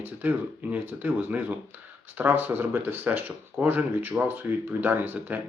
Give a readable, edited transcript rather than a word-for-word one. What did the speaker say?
ініціативу знизу, старався зробити все, щоб кожен відчував свою відповідальність за те.